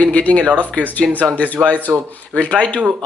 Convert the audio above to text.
Been getting a lot of questions on this device, so we'll try to